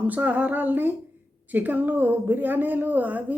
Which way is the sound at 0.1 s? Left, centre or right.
Right.